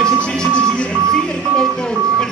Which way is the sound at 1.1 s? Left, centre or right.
Centre.